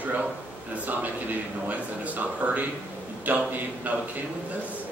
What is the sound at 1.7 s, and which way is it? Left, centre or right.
Speech, right.